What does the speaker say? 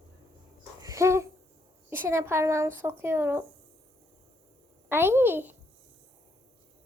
İçine parmağımı sokuyorum. Ay.